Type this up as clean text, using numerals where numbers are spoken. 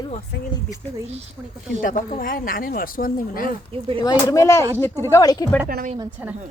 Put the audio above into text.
ಇಲ್ಲಿ ದಬಾಕವ, ನಾನೇನು ವರ್ಷ ನಿಮ್ಮನ್ನ. ಇವ ಇದ್ರ ಮೇಲೆ ಇದನ್ನ ತಿರ್ಗಾ ಒಳಕ್ಕೆ ಇಡ್ಬೇಡ ಕಣವ ಈ ಮನ್ಸನ.